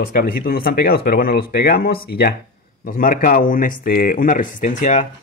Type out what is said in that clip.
Los cablecitos no están pegados, pero bueno, los pegamos y ya. Nos marca una resistencia.